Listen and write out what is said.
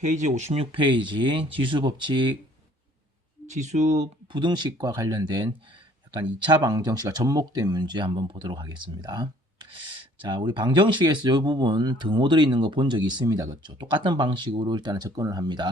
페이지 56페이지 지수법칙, 지수 부등식과 관련된 약간 2차 방정식과 접목된 문제 한번 보도록 하겠습니다. 자, 우리 방정식에서 이 부분 등호들이 있는 거 본 적이 있습니다. 그렇죠? 똑같은 방식으로 일단은 접근을 합니다.